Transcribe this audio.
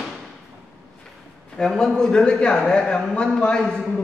M1 को इधर लेके आ गया, m1y is equal to।